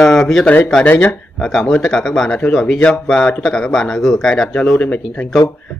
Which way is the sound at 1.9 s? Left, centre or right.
Centre.